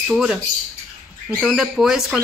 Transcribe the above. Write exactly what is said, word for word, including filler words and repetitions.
Costura. Então depois, quando